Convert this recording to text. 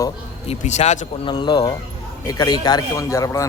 ఈ పిశాచ కుండంలో ఇక్కడ ఈ కార్యక్రమం జరపడానికి.